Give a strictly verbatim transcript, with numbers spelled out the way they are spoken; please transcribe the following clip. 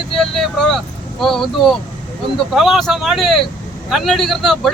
ರೀತಿಯಲ್ಲಿ ಪ್ರ- ಒಂದು ಒಂದು ಪ್ರವಾಸ ಮಾಡಿ ಕನ್ನಡಿಗರನ್ನ.